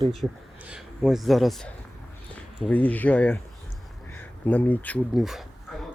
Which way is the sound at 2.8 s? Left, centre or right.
Centre.